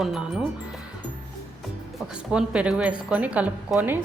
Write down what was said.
ఒక స్పూన్ పెరుగు వేసుకొని కలుపుకొని.